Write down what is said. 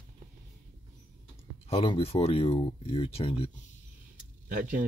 How long before you change it? I change.